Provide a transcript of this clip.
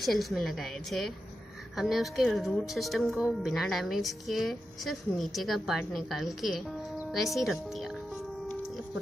Shelf में लगाए थे। हमने उसके रूट सिस्टम को बिना डैमेज किए सिर्फ नीचे का पार्ट निकाल के वैसे ही रख दिया। ये।